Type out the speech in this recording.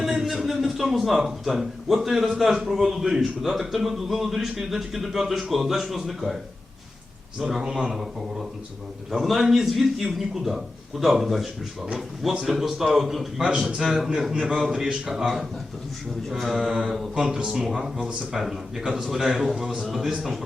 Не в тому знаку питання. От ти розкажеш про велодоріжку, да? Так тебе велодоріжка йде тільки до п'ятої школи, далі вона зникає. З Драгоманова поворот на цю велодоріжку. Та вона ні звідки і в нікуди. Куди вона далі пішла? От ти поставив тут. Перше, це не велодоріжка, а контрсмуга велосипедна, яка дозволяє рух велосипедистам.